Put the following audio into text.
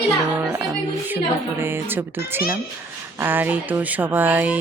আমি সুন্দর করে ছবি তুলছিলাম। আর এই তো সবাই।